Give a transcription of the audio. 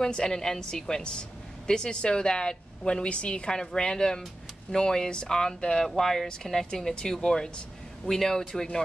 And an end sequence. This is so that when we see kind of random noise on the wires connecting the two boards, we know to ignore.